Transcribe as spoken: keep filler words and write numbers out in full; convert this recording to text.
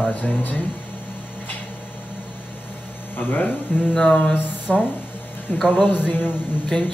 Gente. Tá doendo? Não, é só um calorzinho, um quente.